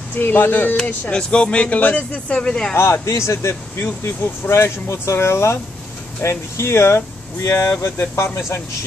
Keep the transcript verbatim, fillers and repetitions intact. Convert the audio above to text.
But uh, Delicious. Let's go make a And what is this over there? Ah, this is the beautiful fresh mozzarella, and here we have the Parmesan cheese.